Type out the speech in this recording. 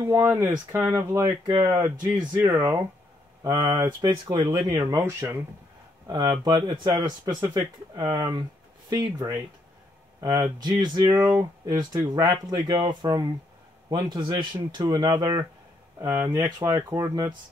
G1 is kind of like G0. It's basically linear motion, but it's at a specific feed rate. G0 is to rapidly go from one position to another in the XY coordinates.